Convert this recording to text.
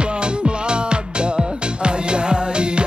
Mlada, a ja.